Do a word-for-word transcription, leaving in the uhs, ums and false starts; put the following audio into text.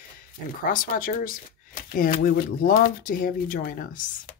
and cross watchers, and we would love to have you join us.